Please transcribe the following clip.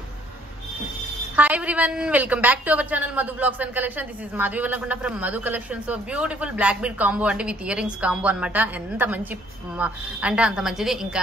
Hi everyone, welcome back to our channel Madhu Vlogs and Collection. This is Madhavi Vallamkonda from Madhu Collection. So beautiful black bead combo అండి, with ear rings combo అనమాట. ఎంత మంచి అంటే అంత మంచిది. ఇంకా.